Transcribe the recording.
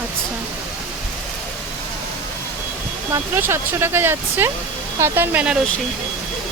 আচ্ছা, মাত্র 700 টাকা যাচ্ছে কাতান বেনারসি।